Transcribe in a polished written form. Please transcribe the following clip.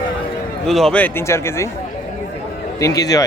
দুধ হবে 3-4 KG, 3 KG হয়।